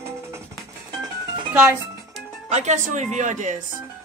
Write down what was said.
Guys, I got some review ideas.